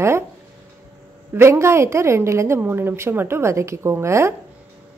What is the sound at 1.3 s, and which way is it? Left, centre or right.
A woman's voice, right.